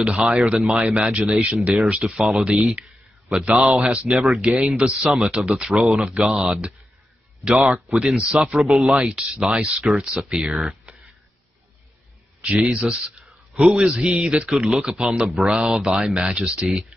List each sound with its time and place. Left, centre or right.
0.1 s speech: centre
2.6 s speech: centre
3.8 s speech: right
5.5 s speech: centre
7.6 s speech: centre
8.0 s speech: centre
8.9 s speech: centre
12.4 s speech: centre
12.7 s speech: centre
15.2 s speech: centre